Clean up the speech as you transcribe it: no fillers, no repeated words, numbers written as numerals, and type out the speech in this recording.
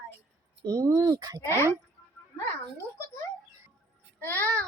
খাই খাই। আমার আঙুল কোথায়? হ্যাঁ।